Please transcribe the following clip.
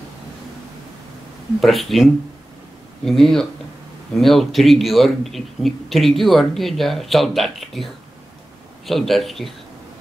Простым, имел три Георгия, да, солдатских.